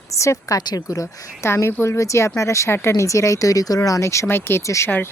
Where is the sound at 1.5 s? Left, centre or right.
Left.